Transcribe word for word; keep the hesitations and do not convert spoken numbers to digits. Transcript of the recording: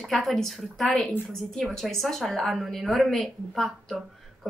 Cercata di sfruttare in positivo, cioè i social hanno un enorme impatto.